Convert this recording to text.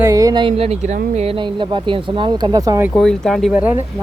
A9ல் நிற்கிறோம். A9ல் பார்த்தீங்கன்னு சொன்னால் கந்தசாமி கோயில் தாண்டி வர.